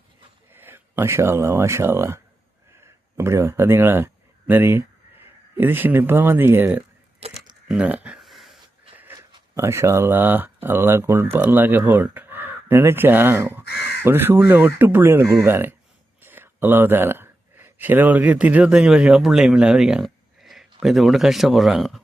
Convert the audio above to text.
மாஷா அல்லா, மாஷா அல்லா. எப்படி பார்த்தீங்களா? நிறைய இது சின்ன இப்போ வந்தீங்க என்ன? மாஷா அல்லா, அல்லா கொள், அல்லாஹ் ஹோல் நினச்சா ஒரு சூழில் ஒட்டு பிள்ளைகளை கொடுக்கானே அல்லாஹ் தாலா. சிலவருக்கு 25 வருஷமாக பிள்ளையும் இல்லாமல் இருக்காங்க. இப்போ இதை விட கஷ்டப்படுறாங்க.